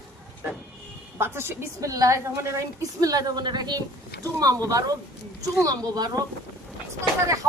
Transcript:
বাতাসে বিসমিল্লাহির রহমানির রহিম, বিসমিল্লাহির রহমানির রহিম, জুম্মা মোবারক, জুম্মা মোবারক। বাজারে।